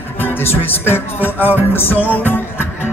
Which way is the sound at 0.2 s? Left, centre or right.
Left.